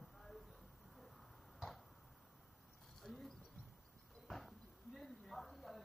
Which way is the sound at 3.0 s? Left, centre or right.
Centre.